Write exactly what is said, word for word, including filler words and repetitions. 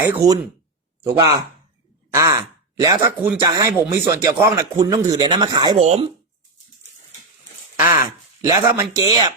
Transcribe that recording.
ให้คุณ ถูกป่ะ อ่า แล้วถ้าคุณจะให้ผมมีส่วนเกี่ยวข้องนะคุณต้องถือเหรียญนั้นมาขายให้ผม อ่า แล้วถ้ามันเจ๊อะ